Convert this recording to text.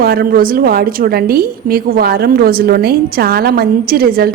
వారం రోజులు వాడి చూడండి, మీకు వారం రోజుల్లోనే చాలా మంచి రిజల్ట్.